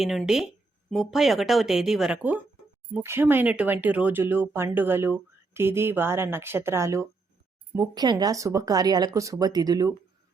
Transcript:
నుండి 31వ తేదీ వరకు ముఖ్యమైనటువంటి రోజులు, పండుగలు, తిథి, వార, నక్షత్రాలు, ముఖ్యంగా శుభకార్యాలకు శుభతిథులు.